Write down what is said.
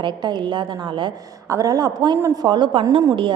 கரெக்டாக இல்லாதனால அவரால் அப்பாயின்மெண்ட் ஃபாலோ பண்ண முடியாது.